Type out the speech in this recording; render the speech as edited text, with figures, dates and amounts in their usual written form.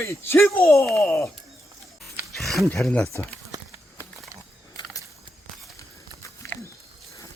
최고! 참 잘해놨어.